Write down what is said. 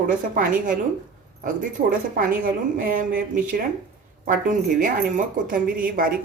थोडंसं पाणी घालून, अगदी थोडंसं पाणी घालून मिश्रण वाटून घेऊया आणि मग कोथिंबीर ही बारीक.